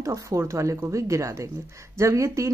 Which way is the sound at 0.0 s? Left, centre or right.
Right.